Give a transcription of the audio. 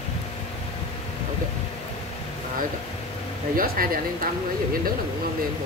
Ok. Rồi thì gió sai thì anh yên tâm, ví dụ như anh đứng là quận 5 thì.